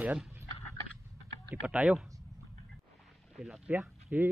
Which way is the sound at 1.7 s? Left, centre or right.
Right.